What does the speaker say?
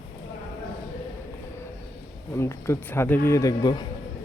আমরা একটু ছাদে গিয়ে দেখব।